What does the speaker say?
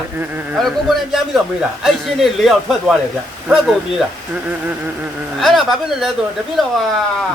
အဲ့တော့ကိုကိုယ်တိုင်ပြန်ပြီးတော့မေးတာအဲ့ရှင်နေ၄ယောက်ထွက်သွားတယ်ဗျထွက်ကုန်ပြေးတာ။အဲ့ဒါဘာဖြစ်လို့လဲဆိုတော့တပည့်တော်က